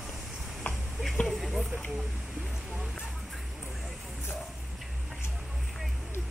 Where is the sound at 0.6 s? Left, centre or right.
Left.